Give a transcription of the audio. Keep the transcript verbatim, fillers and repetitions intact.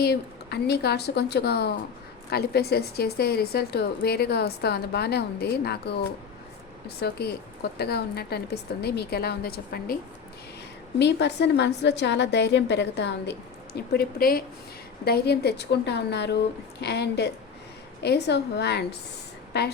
అన్ని కార్డ్స్ కొంచెం కలిపేసేసి చేస్తే రిజల్ట్ వేరుగా వస్తూ ఉంది. బాగానే ఉంది. నాకు it's okay, కొత్తగా ఉన్నట్టు అనిపిస్తుంది. మీకు ఎలా ఉందో చెప్పండి. మీ పర్సన్ మనసులో చాలా ధైర్యం పెరుగుతూ ఉంది. ఇప్పుడిప్పుడే ధైర్యం తెచ్చుకుంటా ఉన్నారు. And Ace of Wands.